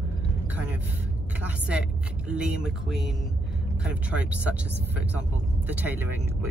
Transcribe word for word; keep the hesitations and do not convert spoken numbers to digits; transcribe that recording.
Kind of classic Lee McQueen kind of tropes, such as, for example, the tailoring, which